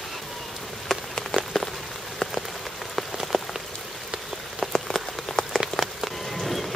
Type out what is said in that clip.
(no speech)